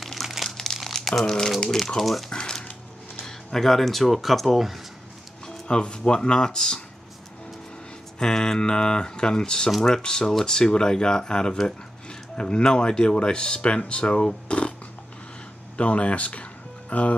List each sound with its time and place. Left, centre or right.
0.0 s crumpling: centre
1.2 s speech: centre
2.0 s speech: centre
2.2 s a sound: centre
3.5 s speech: centre
5.7 s speech: left
8.2 s speech: centre
15.8 s speech: left